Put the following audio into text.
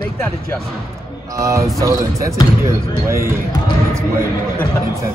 Make that adjustment? So the intensity here is way more intense.